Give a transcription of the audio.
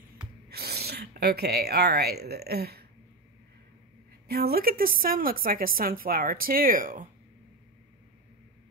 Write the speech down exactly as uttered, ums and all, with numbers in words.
Okay, all right. Now look at the sun, looks like a sunflower too.